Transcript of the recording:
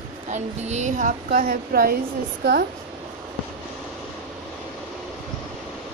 And ये आपका है प्राइस इसका।